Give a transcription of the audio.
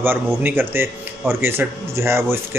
बार move नहीं करते और केसेट जो है वो इसके।